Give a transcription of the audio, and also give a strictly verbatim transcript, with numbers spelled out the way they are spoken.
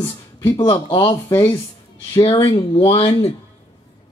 People of all faiths sharing one.